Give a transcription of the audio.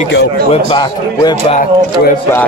Go. We're back. We're back. We're back.